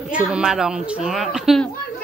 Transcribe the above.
Chu mama dong chungah.